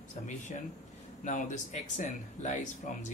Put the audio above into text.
Summation. Now this xn lies from